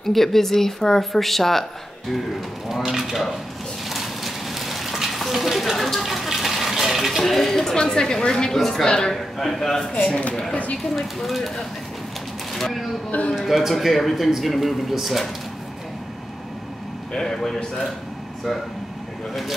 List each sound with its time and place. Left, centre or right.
0.0 s speech: centre
2.7 s a man's voice: centre
3.9 s rain on surface: centre
5.7 s water: centre
8.5 s speech: centre
8.8 s a man's voice: left
9.1 s speech: centre
10.5 s speech: left
11.0 s a man's voice: centre
12.5 s a man's voice: centre
17.1 s speech: centre